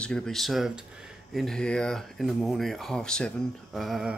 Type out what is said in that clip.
Is going to be served in here in the morning at 7:30.